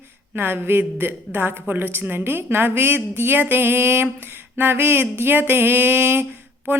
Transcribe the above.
నవిద్ దాకి పొల్లు వచ్చిందండి. నవిద్యతే నవిద్యతే.